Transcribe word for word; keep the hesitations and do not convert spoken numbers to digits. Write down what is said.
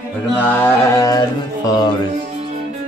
Like a man in the forest.